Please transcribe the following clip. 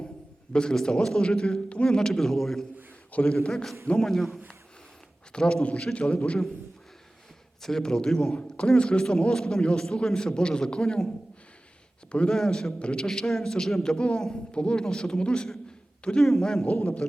Без Христа Господа жити, то будемо наче без голови. Ходити так, номання. Страшно звучить, але дуже це є правдиво. Коли ми з Христом Господом Його слухаємося, Божих законів, сповідаємося, причащаємося, живемо для Бога, побожно в Святому Дусі, тоді ми маємо голову на плечах.